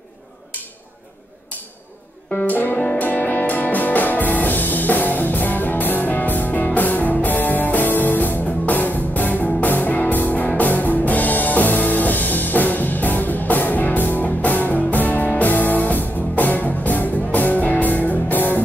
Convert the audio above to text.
(no speech)